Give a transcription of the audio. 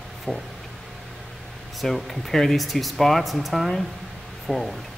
Forward. So compare these two spots in time, forward.